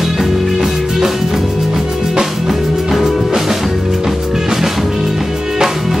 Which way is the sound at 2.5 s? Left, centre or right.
Centre.